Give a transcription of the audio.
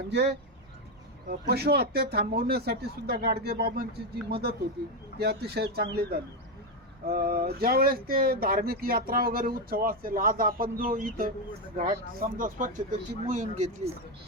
म्हणजे पशुहत्या थांबवण्यासाठी सुद्धा गाडगेबाबांची जी मदत होती ती अतिशय चांगली झाली. ज्यावेळेस ते धार्मिक यात्रा वगैरे उत्सव असेल, आज आपण जो इथं घाट समजा स्वच्छतेची मोहीम घेतली.